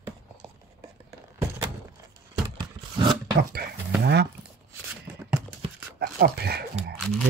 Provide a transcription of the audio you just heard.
Hop, voilà. Hop là, voilà.